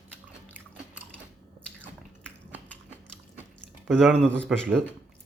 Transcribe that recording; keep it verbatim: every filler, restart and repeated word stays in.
അപ്പോൾ ഇതാണ് ഇന്നത്തെ സ്പെഷ്യൽ.